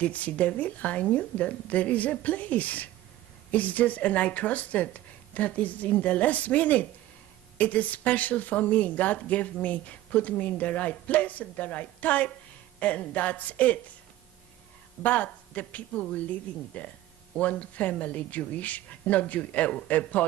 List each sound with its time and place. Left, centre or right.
0.0 s speech: left
15.0 s speech: left